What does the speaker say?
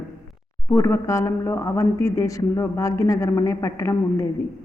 పూర్వకాలంలో అవంతి దేశంలో భాగ్యనగరమనే పట్టణం ఉండేది.